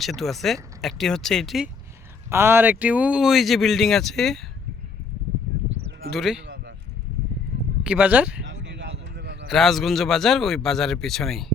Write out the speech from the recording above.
সেতু আছে, একটি হচ্ছে এটি, আর একটি ওই যে বিল্ডিং আছে দূরে, কি বাজার? রাজগঞ্জ বাজার, ওই বাজারের পিছনেই।